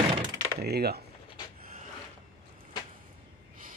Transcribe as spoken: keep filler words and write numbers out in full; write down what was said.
There you go.